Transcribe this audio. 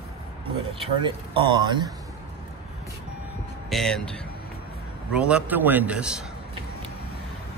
I'm gonna turn it on and roll up the windows.